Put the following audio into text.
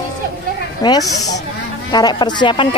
Wes, karek persiapan.